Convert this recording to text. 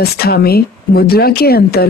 अवस्था में मुद्रा के अंतर।